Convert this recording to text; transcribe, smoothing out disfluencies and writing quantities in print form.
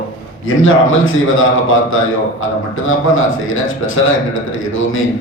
என்ன அமல் செய்வதாக பார்த்தாயோ அதை மட்டும்தான்ப்பா நான் செய்கிறேன். ஸ்பெஷலாக என்னிடத்துல எதுவுமே.